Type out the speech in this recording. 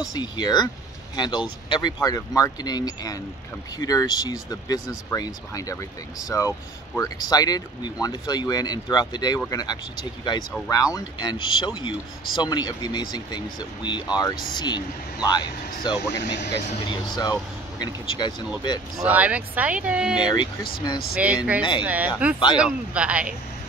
Chelsea here handles every part of marketing and computers. She's the business brains behind everything. So we're excited. We wanted to fill you in, and throughout the day, we're going to actually take you guys around and show you so many of the amazing things that we are seeing live. So we're going to make you guys some videos. So we're going to catch you guys in a little bit. So, well, I'm excited. Merry Christmas. Merry Christmas. May. Yeah. Bye, y'all. Bye.